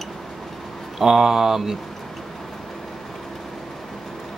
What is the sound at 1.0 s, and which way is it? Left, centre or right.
Speech, centre.